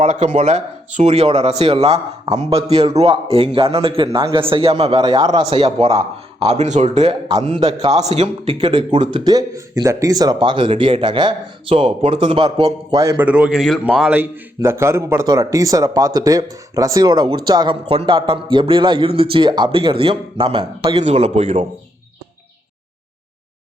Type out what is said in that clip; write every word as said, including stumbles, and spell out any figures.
வழக்கம் போல் சூர்யாவோட ரசிகர்லாம் ஐம்பத்தி ஏழு ரூபா எங்கள் அண்ணனுக்கு நாங்கள் செய்யாமல் வேற யாரா செய்ய போகிறா அப்படின்னு சொல்லிட்டு அந்த காசையும் டிக்கெட்டு கொடுத்துட்டு இந்த டீசரை பார்க்க ரெடி ஆகிட்டாங்க. ஸோ பொறுத்து வந்து பார்ப்போம். கோயம்பேடு ரோகிணியில் மாலை இந்த கருப்பு படத்தோட டீசரை பார்த்துட்டு ரசிகரோட உற்சாகம், கொண்டாட்டம் எப்படியெல்லாம் இருந்துச்சு அப்படிங்கிறதையும் நம்ம பகிர்ந்து கொள்ள போகிறோம்.